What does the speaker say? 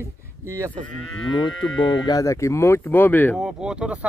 E essas. Muito bom o gado aqui, muito bom mesmo. Boa, boa, toda.